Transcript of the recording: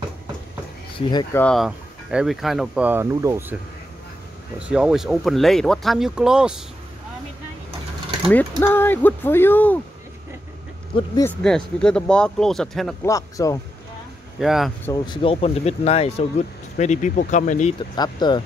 She have every kind of noodles. So she always open late. What time you close? Midnight. Midnight. Good for you. Good business because the bar close at 10 o'clock. So yeah, so she open to midnight. So good. Many people come and eat after.